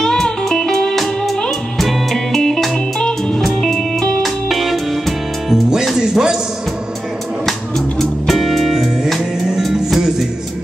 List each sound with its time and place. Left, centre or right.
0.0 s music: centre
3.0 s music: centre
3.3 s music: centre
5.9 s a sound: centre
8.0 s music: centre